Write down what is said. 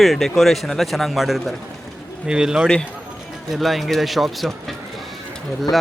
Decoration ಎಲ್ಲ ಚೆನ್ನಾಗಿ ಮಾಡಿರ್ತಾರೆ. ನೀವು ಇಲ್ಲಿ ನೋಡಿ, ಎಲ್ಲ ಹೆಂಗಿದೆ ಶಾಪ್ಸು ಎಲ್ಲ.